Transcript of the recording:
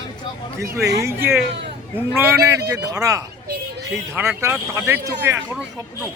কিন্তু এই যে উন্নয়নের যে ধারা, সেই ধারাটা তাদের চোখে এখনও স্বপ্ন।